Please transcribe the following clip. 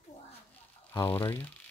How old are you?